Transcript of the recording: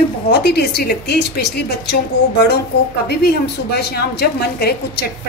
बहुत ही टेस्टी लगती है, स्पेशली बच्चों को, बड़ों को। कभी भी हम सुबह शाम जब मन करे कुछ चटपटा।